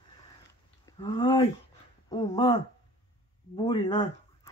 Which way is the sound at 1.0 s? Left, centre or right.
Centre.